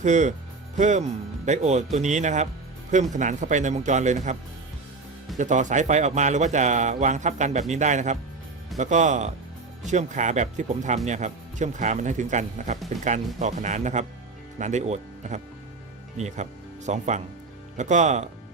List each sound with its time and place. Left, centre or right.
0.0 s speech: right
5.4 s speech: right